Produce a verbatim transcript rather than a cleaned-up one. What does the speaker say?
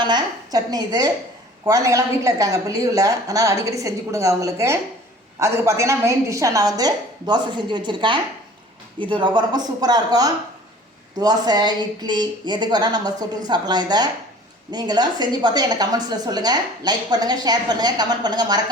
சட்னி இது. குழந்தைங்களாம் வீட்டில் இருக்காங்க இப்போ லீவில், அதனால் அடிக்கடி செஞ்சு கொடுங்க அவங்களுக்கு. அதுக்கு பார்த்தீங்கன்னா மெயின் டிஷ்ஷாக நான் வந்து தோசை செஞ்சு வச்சுருக்கேன். இது ரொம்ப ரொம்ப சூப்பராக இருக்கும். தோசை, இட்லி எதுக்கு வேணால் நம்ம சுட்டு சாப்பிட்லாம். இதை நீங்களும் செஞ்சு பார்த்து எனக்கு கமெண்ட்ஸில் சொல்லுங்கள். லைக் பண்ணுங்கள், ஷேர் பண்ணுங்கள், கமெண்ட் பண்ணுங்கள். மறக்க.